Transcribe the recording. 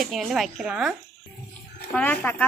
சட்னி வந்து வைக்கலாம். முதல்ல தக்காளி.